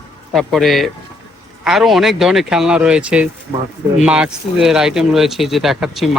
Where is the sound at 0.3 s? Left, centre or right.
Centre.